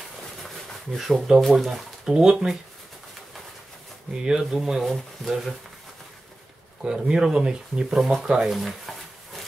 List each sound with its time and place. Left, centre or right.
0.9 s speech: centre
4.1 s speech: centre
6.8 s speech: centre